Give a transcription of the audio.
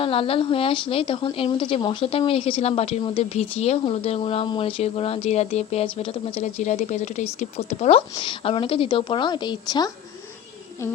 লাল লাল হয়ে আসলে তখন এর মধ্যে যে মশলাটা আমি রেখেছিলাম বাটির মধ্যে ভিজিয়ে, হলুদের গুঁড়া, মরিচের গুঁড়া, জিরা দিয়ে পেঁয়াজ বাটা, তোমরা চাইলে জিরা দিয়ে পেঁয়াজ বাটাটা স্কিপ করতে পারো, আর অনেকে দিতেও পারো, এটা ইচ্ছা।